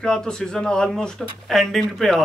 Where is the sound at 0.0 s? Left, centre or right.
Centre.